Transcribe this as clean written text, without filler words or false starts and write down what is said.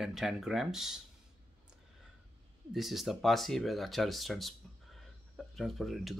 10 grams. This is the pasi where the achar is transported into